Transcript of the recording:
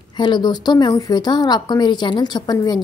Hello दोस्तों, मैं हूं श्वेता और आपका मेरे चैनल 56 व्यंजन।